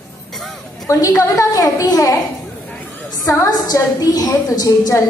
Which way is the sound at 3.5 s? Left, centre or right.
Left.